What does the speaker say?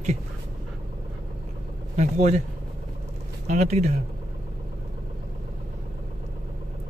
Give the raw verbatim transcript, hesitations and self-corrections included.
はい、ここおいで。上がってきて。